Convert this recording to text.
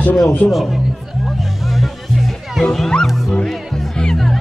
Uno.